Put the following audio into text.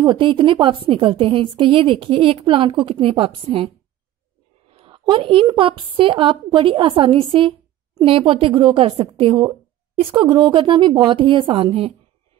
होते, इतने पप्स निकलते हैं इसके। ये देखिए एक प्लांट को कितने पप्स हैं। और इन पप्स से आप बड़ी आसानी से नए पौधे ग्रो कर सकते हो। इसको ग्रो करना भी बहुत ही आसान है।